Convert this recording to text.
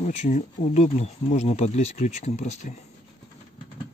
Очень удобно, можно подлезть ключиком простым.